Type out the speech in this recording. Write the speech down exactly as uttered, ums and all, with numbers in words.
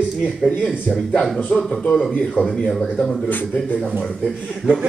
Es mi experiencia vital. Nosotros, todos los viejos de mierda que estamos entre los setenta y la muerte, lo que